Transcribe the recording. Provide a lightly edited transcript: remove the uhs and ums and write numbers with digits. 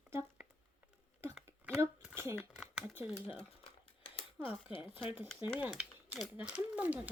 딱, 딱 이렇게 맞춰주세요. 이렇게 잘 됐으면 이제 한 번 더.